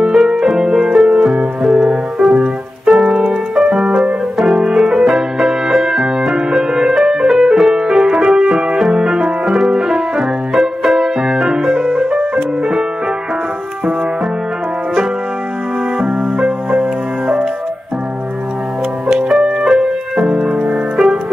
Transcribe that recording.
(no speech)